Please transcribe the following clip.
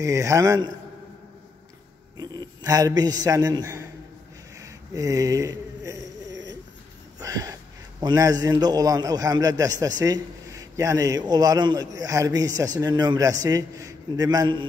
Həmən hərbi hissənin o nəzdində olan o həmlə dəstəsi, yəni onların hərbi hissəsinin nömrəsi, indi mən